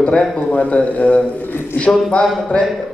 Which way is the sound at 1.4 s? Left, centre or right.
Left.